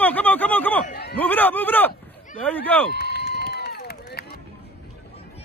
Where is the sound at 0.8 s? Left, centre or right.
Left.